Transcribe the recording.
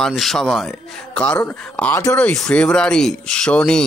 সময়, কারণ 18ই ফেব্রুয়ারি শনি।